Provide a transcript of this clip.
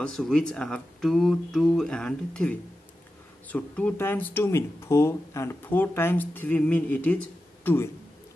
Which are 2, 2 and 3. So 2 times 2 mean 4 and 4 times 3 mean it is 12.